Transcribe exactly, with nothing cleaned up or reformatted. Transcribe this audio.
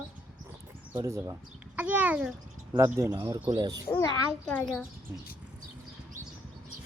করে যাবা? লাভ দিও না, আমার কোলে আসো। চলো।